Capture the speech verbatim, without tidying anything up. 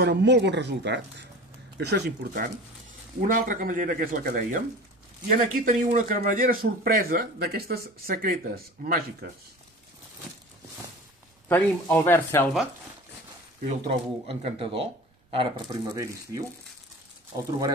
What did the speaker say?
Dona molt bon resultat, que això és important. Una altra cremallera, que és la que dèiem. I en aquí teniu una cremallera sorpresa d'aquestes secretes, màgiques. Tenim el verd selva, que jo el trobo encantador, ara per primavera i estiu. El trobareu.